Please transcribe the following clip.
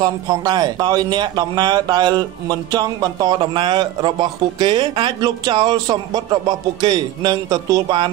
ន្នផងដែរ ដោយអ្នកដំណើរដែលមិនចង់បន្តដំណើររបស់ពួកគេអាចលុបចោលសំបុត្ររបស់ពួកគេ និងទទួលបាន។